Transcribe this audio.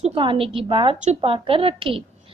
सुखाने की बात छुपा कर रखी।